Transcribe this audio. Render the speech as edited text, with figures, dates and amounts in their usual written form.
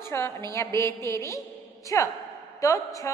6 અને અહીંયા 2 તેરી 6, તો 6.